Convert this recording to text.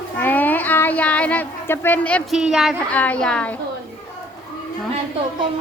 เอออายยายนะ จะเป็น FC ยายผัดอายยาย อ่านโตคม